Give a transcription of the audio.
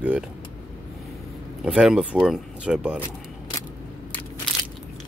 Good. I've had them before, so I bought them.